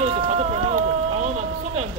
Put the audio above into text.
이제 받을 하고 방어하면 안 돼. 쏘면 안 돼.